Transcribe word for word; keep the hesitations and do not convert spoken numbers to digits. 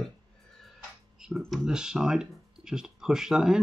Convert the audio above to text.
So on this side, just push that in.